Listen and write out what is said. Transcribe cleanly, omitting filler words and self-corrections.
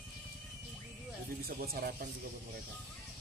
Jadi bisa buat sarapan juga buat mereka.